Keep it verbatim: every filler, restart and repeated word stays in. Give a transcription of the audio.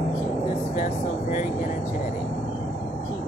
Keep this vessel very energetic. Keep